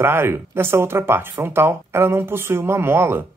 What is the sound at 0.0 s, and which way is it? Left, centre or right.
Speech, right.